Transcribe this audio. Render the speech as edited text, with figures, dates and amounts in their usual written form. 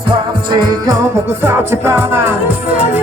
Sławcie go, błogosławcie Pana.